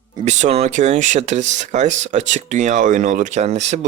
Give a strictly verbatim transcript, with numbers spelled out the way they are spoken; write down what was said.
Bir sonraki oyun Shattered Skies, açık dünya oyunu olur kendisi. Bu